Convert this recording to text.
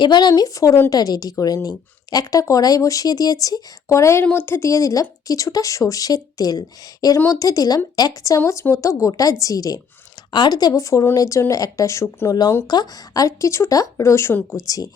এবার আমি ফোড়নটা রেডি করে নিই। একটা কড়াই বসিয়ে দিয়েছি। কড়াইয়ের মধ্যে দিয়ে দিলাম কিছুটা সর্ষের তেল। এর মধ্যে দিলাম 1 চামচ মতো গোটা জিরে। আর দেব ফোড়নের জন্য একটা শুকনো লঙ্কা আর কিছুটা রসুন কুচি।